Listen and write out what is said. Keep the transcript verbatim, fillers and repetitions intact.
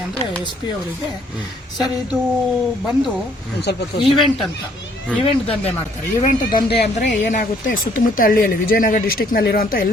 ಅಂದ್ರೆ S P ಅವರಿಗೆ sir, ಇದು ಬಂದು ಈವೆಂಟ್ ಅಂತ, ಈವೆಂಟ್ ದಂಧೆ ಮಾಡ್ತಾರೆ. ಈವೆಂಟ್ ದಂಧೆ ಅಂದ್ರೆ ಏನಾಗುತ್ತೆ, ಸುತ್ತಮುತ್ತ ಹಳ್ಳಿಯಲ್ಲಿ, ವಿಜಯನಗರ ಡಿಸ್ಟಿಕ್ ನಲ್ಲಿರುವಂತ.